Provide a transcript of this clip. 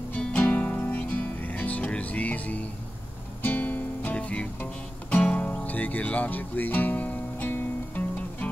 The answer is easy if you take it logically.